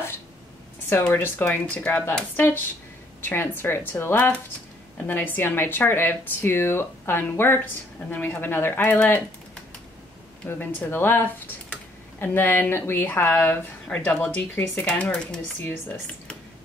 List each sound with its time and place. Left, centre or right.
1.1 s speech: left
1.7 s speech: left
10.6 s speech: left
13.8 s speech: centre